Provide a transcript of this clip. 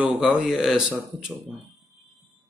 होगा ये ऐसा कुछ होगा।